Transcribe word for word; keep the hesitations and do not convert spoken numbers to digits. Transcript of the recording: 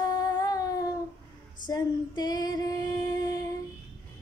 संग तेरे।